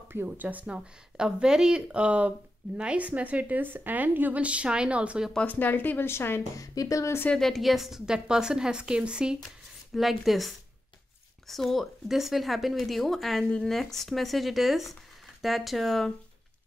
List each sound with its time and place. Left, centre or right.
0.4 s speech: right
0.7 s speech: centre
5.5 s speech: left
6.0 s speech: left
6.5 s a woman's voice: left
7.3 s a woman's voice: centre
9.9 s speech: centre